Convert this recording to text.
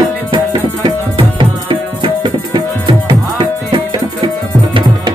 لک لک ته ڀلايون، تنهنجون هادي لک ته ڀلايون.